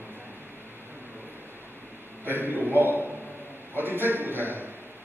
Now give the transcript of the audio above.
Tỉnh ủng hộ có chính sách cụ thể.